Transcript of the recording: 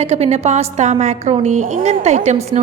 പിന്നെ pasta, macaroni ഇങ്ങനത്തെ ഐറ്റംസിനോട്.